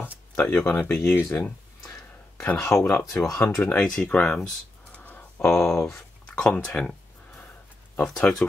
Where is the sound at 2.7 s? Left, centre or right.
Left.